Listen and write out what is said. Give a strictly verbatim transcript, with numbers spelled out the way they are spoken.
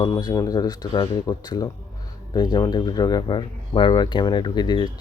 মাসে কিন্তু যথেষ্ট তাড়াতাড়ি করছিল। তো এই যে আমাদের ভিডিওগ্রাফার বারবার ক্যামেরা ঢুকে দিয়ে।